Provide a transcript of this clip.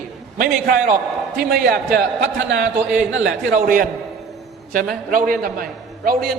ไม่มีใครหรอกที่ไม่อยากจะพัฒนาตัวเองนั่นแหละที่เราเรียน ใช่ไหมเราเรียนทำไมเราเรียน